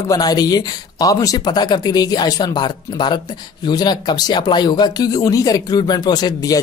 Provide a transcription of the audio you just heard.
बनाए रहिए, आप उनसे पता करती रहिए कि आयुष्मान भारत योजना कब से अप्लाई होगा, क्योंकि उन्हीं का रिक्रूटमेंट प्रोसेस दिया।